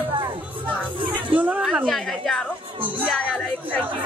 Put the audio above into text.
Yow lan jaay ay jaaro, jaayaale ay kii.